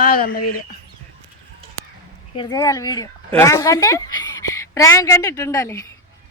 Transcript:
బాగుంది వీడియో. ఇక్కడ చేయాలి వీడియో. ప్రాంక్ అంటే ఇటు ఉండాలి.